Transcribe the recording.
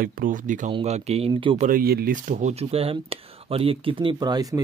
Proof दिखाऊंगा कि इनके ऊपर ये लिस्ट हो चुका है और ये कितनी प्राइस में।